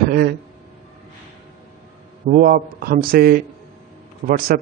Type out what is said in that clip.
हैं वो आप हमसे व्हाट्सएप।